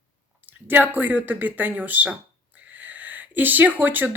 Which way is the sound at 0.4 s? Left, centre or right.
Right.